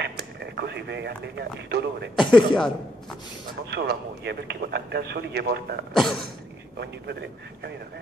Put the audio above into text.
È così per alleviare il dolore. È chiaro. Sì, ma non solo la moglie, perché poi adesso lì gli porta ogni due o tre, capito?